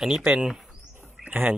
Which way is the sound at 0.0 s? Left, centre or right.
Centre.